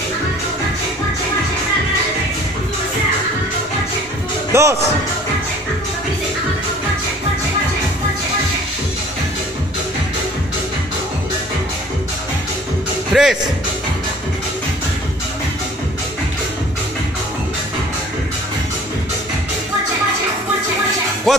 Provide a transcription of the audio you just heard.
2. 3.